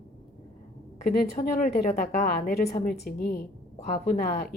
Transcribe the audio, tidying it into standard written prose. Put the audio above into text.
그는 처녀를 데려다가 아내를 삼을지니 과부나.